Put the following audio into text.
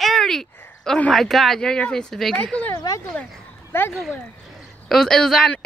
Arity. Oh my God, your face is big. Regular, regular, regular. It was on.